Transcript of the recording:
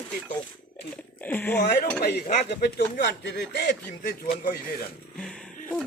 สิตก ปล่อยลงไปอีก หาก็ไปจมอยู่หั่น สิได้เตะถิ่มใส่สวนเขาอีกเด้นั่น